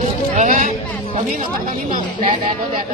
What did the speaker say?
ตอนนี้หน่อยตอนนี้หน่อยแดดแดดแดด。